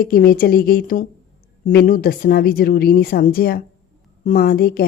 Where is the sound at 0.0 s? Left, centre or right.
Left.